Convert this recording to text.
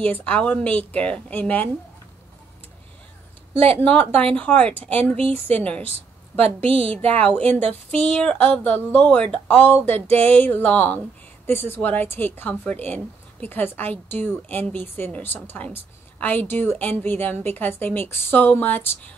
He is our maker. Amen. Let not thine heart envy sinners, but be thou in the fear of the Lord all the day long. This is what I take comfort in, because I do envy sinners sometimes. I do envy them because they make so much.